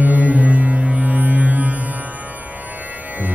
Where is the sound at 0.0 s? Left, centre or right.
Right.